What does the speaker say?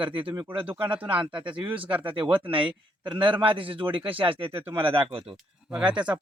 करते, तुम्ही कुठं दुकानातून आणता, त्याचा यूज करता, ते होत नाही. तर नरमादीची जोडी कशी असते ते तुम्हाला दाखवतो. बघा त्याचा.